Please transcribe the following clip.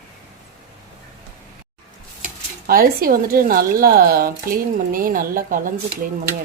அரிசி வந்துட்டு நல்லா க்ளீன் பண்ணி, நல்லா கலந்து க்ளீன் பண்ணி.